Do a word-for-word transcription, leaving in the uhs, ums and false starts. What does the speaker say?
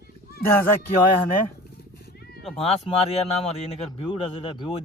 দেখা যাক কি হয় এখানে। মাছ মারি আর না মারি, এনেকার ভিউটা যেটা ভিউ।